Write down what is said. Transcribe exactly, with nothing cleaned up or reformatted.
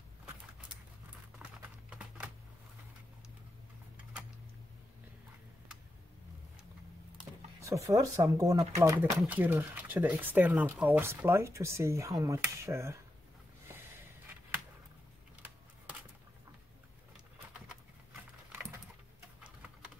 So first I'm gonna plug the computer to the external power supply to see how much uh,